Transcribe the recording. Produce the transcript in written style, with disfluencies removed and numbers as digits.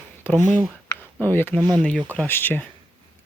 Промив. Ну, як на мене, його краще.